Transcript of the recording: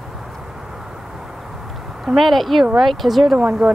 They're mad at you, right? Because you're the one going.